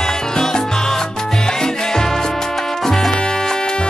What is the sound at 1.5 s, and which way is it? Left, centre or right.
Music, centre.